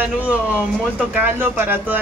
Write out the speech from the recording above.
Saludo molto caldo para toda.